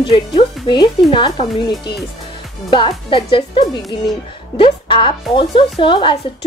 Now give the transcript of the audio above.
Reduce waste in our communities. But that's just the beginning. This app also serves as a